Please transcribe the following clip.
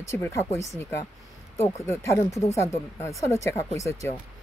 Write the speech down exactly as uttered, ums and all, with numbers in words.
집을 갖고 있으니까 또 그 다른 부동산도 어, 서너 채 갖고 있었죠.